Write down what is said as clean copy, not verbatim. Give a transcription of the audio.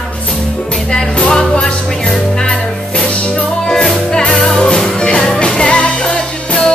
With that hogwash when you're neither fish nor fowl. Has the cat cut your